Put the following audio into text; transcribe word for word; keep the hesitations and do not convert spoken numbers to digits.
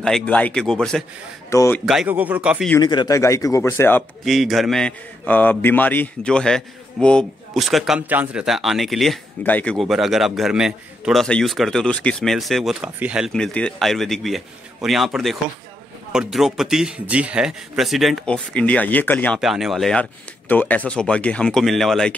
गाय गाय के गोबर से। तो गाय का गोबर काफ़ी यूनिक रहता है। गाय के गोबर से आपकी घर में बीमारी जो है वो उसका कम चांस रहता है आने के लिए। गाय के गोबर अगर आप घर में थोड़ा सा यूज़ करते हो तो उसकी स्मेल से वो काफ़ी हेल्प मिलती है, आयुर्वेदिक भी है। और यहाँ पर देखो, और द्रौपदी जी है प्रेसिडेंट ऑफ इंडिया, ये कल यहाँ पे आने वाले हैं यार। तो ऐसा सौभाग्य हमको मिलने वाला है।